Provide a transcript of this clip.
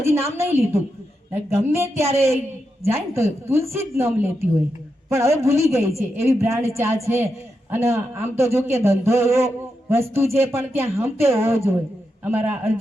હજી નામ નહીં લીધું. ગમે ત્યારે જાય ને તો તુલસી જ નામ લેતી હોય, પણ હવે ભૂલી ગઈ છે. એવી બ્રાન્ડ ચા છે. અને આમ તો જો કે ધંધો એવો વસ્તુ છે, પણ ત્યાં હંપે હોવો જોઈએ. અમારા.